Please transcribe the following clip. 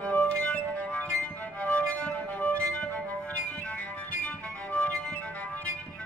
(no speech)